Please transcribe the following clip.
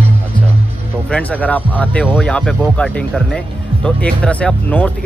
अच्छा, तो फ्रेंड्स अगर आप आते हो यहाँ पे गो कार्टिंग करने तो एक तरह से आप नॉर्थ